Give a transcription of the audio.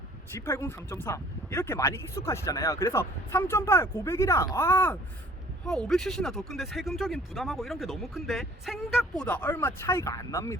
G80 3.3 이렇게 많이 익숙하시잖아요. 그래서 3.8 고배기량 500cc나 더 큰데 세금적인 부담하고 이런 게 너무 큰데 생각보다 얼마 차이가 안 납니다.